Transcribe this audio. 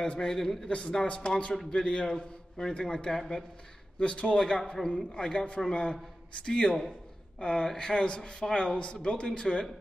Has made, and this is not a sponsored video or anything like that, but this tool I got from Stihl has files built into it.